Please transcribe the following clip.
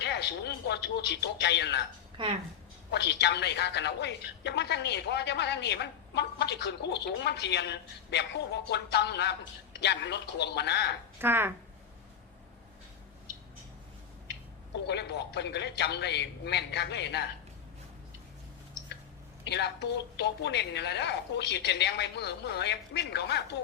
แท้สูงกว่ากูสิตกใจนั่นน่ะ ค่ะ ก็สิจำได้คักกันนะโอ้ยอย่ามาทางนี้พออย่ามาทางนี้มันจะขึ้นคู่สูงมันเสียนแบบคู่พอคนต่ำนะย่านรถขวมมานะ ค่ะ ปู่ก็เลยบอกเพิ่นก็เลยจำได้แม่นคักเลยนะ นี่ล่ะปู่ตัวปู่เน้นนี่ล่ะเด้อปู่ขีดเส้นแดงไว้มือแอดมินเข้ามาปู่